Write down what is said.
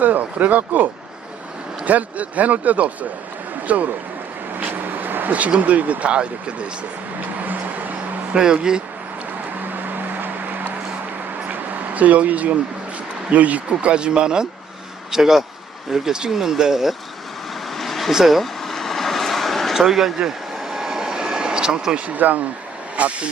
그래갖고 대놓을 데도 없어요. 이쪽으로. 지금도 이게 다 이렇게 돼 있어요. 그래 여기 지금 이 입구까지만은 제가 이렇게 찍는데 보세요. 저희가 이제 전통시장 앞.